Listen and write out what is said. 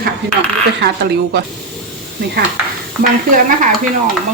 ค่ะพี่น้องไปหาตะหลิวก่อน นี่ค่ะ บางเทื่อนะคะพี่น้องบาง